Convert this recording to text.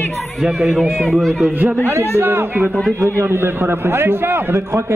Bien calé dans son dos avec Jamaïcaine des Vallons qui va tenter de venir lui mettre la pression avec Rock.